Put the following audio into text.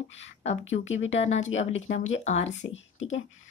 अब क्यू की भी टर्न आ चुकी है, अब लिखना मुझे आर से, ठीक है।